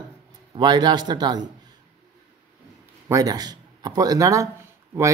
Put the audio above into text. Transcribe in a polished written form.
Y dash ഇട്ടാൽ മതി, Y dash. അപ്പോൾ എന്താണ്? വൈ.